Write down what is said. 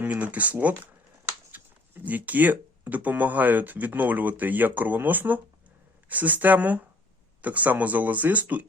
Амінокислот, які допомагають відновлювати як кровоносну систему, так само залозисту.